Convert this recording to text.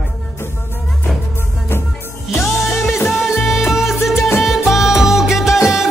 यार मिसाले ओस चले पाँव के तले।